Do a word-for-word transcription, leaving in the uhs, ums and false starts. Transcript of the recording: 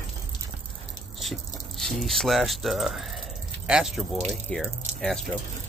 She, she slashed uh, Astro Boy here, Astro.